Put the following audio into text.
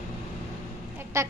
একটা।